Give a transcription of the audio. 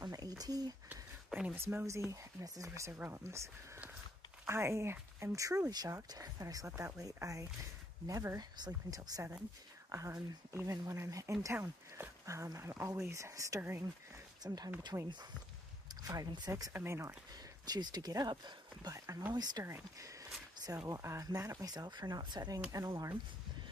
On the AT. My name is Mosey, and this is Rissa Roams. I am truly shocked that I slept that late. I never sleep until 7, even when I'm in town. I'm always stirring sometime between 5 and 6. I may not choose to get up, but I'm always stirring. So mad at myself for not setting an alarm.